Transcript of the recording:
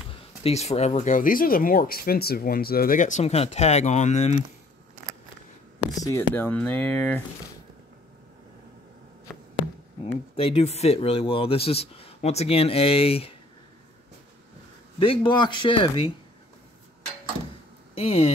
These forever go. These are the more expensive ones, though. They got some kind of tag on them. You see it down there. They do fit really well. This is, once again, a big block Chevy in.